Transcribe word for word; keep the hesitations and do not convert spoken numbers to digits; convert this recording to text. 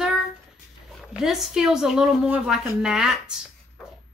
This feels a little more of like a matte.